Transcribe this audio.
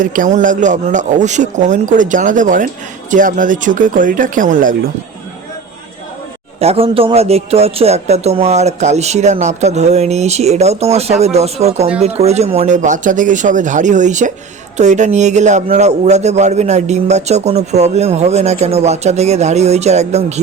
কেমন লাগলো আপনারা অবশ্যই কমেন্ট করে জানাতে পারেন যে আপনাদের চোখের কোয়ালিটিটা কেমন লাগলো। এখন তোমরা দেখতে পাচ্ছ একটা তোমার কালশিরা নাপতা ধরে নিয়েছি, এটাও তোমার সবে 10 পর কমপ্লিট করেছে, মনে বাচ্চা থেকে সবে ধাড়ি হয়েছে। তো এটা নিয়ে গেলে আপনারা উড়াতে পারবেন, আর ডিম বাচ্চাও কোনো প্রবলেম হবে না, কেন বাচ্চা থেকে ধাড়ি হয়েছে আর একদম ঘি।